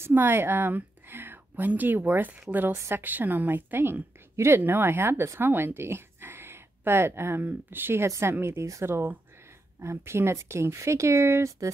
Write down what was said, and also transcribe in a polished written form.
My Wendy Wirth little section on my thing. You didn't know I had this, huh, Wendy? But she had sent me these little Peanuts Gang figures.